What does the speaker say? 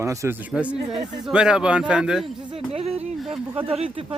Bana söz düşmez. Merhaba hanımefendi. Size ne vereyim ben bu kadar iltifat.